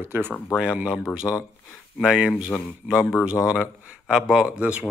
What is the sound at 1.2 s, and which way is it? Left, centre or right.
Speech, left.